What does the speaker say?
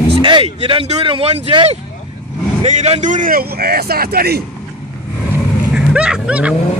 Hey, you done do it in 1J? Nigga, you done do it in SR30.